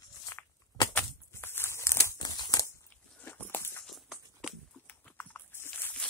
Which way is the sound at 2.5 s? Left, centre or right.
Left.